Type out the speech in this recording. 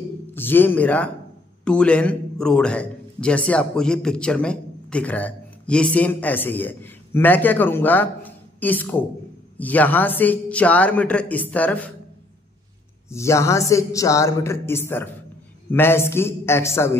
ये मेरा 2 lane road है, जैसे आपको ये पिक्चर में दिख रहा है, ये सेम ऐसे ही है। मैं क्या करूंगा, इसको यहां से 4 मीटर इस तरफ, यहां से 4 मीटर इस तरफ मैं इसकी एक्सकावेशन।